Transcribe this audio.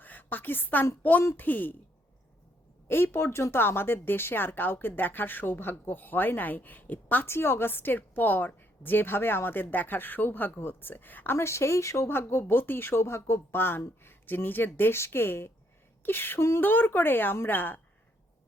পাকিস্তানপন্থী এই পর্যন্ত আমাদের দেশে আর কাউকে দেখার সৌভাগ্য হয় নাই। এই 5ই অগস্টের পর যেভাবে আমাদের দেখার সৌভাগ্য হচ্ছে, আমরা সেই সৌভাগ্যবতী, সৌভাগ্যবান যে নিজের দেশকে কি সুন্দর করে আমরা।